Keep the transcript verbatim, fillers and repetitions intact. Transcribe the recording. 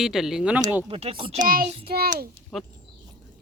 Darling, no bo. Stray, stray.